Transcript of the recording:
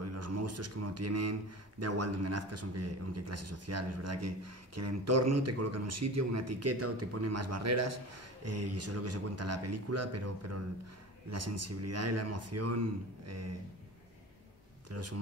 Y los monstruos que uno tiene, da igual donde nazcas o en qué clase social. Es verdad que el entorno te coloca en un sitio, una etiqueta o te pone más barreras, y eso es lo que se cuenta en la película, pero la sensibilidad y la emoción de los humanos.